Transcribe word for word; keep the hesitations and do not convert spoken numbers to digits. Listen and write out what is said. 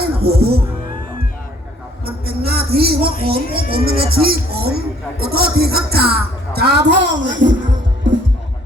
โอ้โห มันเป็นหน้าที่พวกผมพวกผมเป็นอาชีพผมขอโทษทีครับจ่า จ่าพ่อเลย